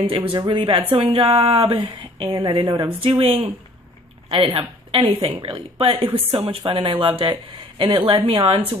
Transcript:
It was a really bad sewing job and I didn't know what I was doing. I didn't have anything really, but it was so much fun and I loved it. And it led me on to